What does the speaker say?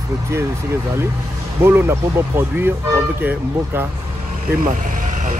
Fruitier esika ezali, bolona mpo boproduire pourvu ke mboka emata. Voilà.